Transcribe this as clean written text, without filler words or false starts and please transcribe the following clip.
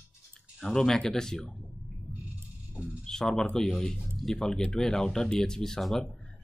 हाम्रो MAC address यो सर्भरको यो है, default gateway, router, DHCP server।